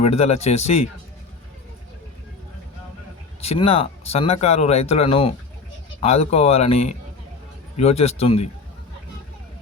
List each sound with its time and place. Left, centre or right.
0.0 s speech: left
3.4 s speech: centre